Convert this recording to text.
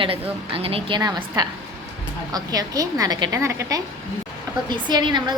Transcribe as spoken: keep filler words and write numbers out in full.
കിടക്കും. അങ്ങനെയൊക്കെയാണ് അവസ്ഥ. ഓക്കെ ഓക്കെ, നടക്കട്ടെ നടക്കട്ടെ. അപ്പോൾ ബിസി ആണെങ്കിൽ നമ്മൾ.